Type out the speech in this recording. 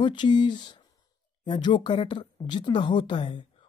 जो चीज़ या जो कैरेक्टर जितना होता है।